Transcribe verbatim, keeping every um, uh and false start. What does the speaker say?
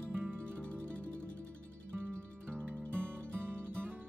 (no speech)